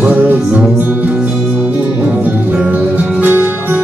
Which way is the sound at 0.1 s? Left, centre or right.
Right.